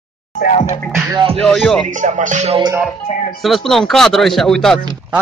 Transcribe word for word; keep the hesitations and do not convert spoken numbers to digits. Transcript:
Yo, yo. Să vă spun un cadru aici, uitați.